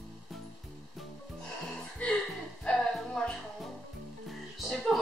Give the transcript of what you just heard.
Moi, je crois. Je sais pas.